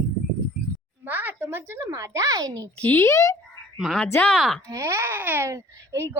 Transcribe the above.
মা, তোমার জন্য মাজা এনেছি। কি মাজা? হ্যাঁ, এই।